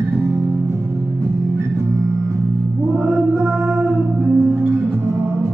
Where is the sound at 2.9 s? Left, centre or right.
Right.